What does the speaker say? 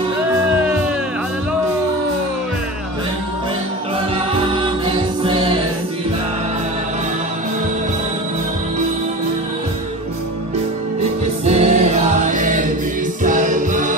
Aleluya. Encuentro la necesidad de que sea Él mi Salvador.